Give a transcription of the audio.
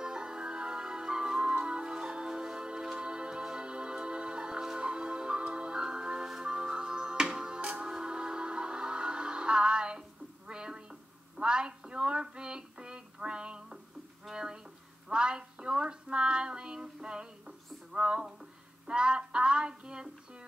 I really like your big, big brain. Really like your smiling face. The role that I get to.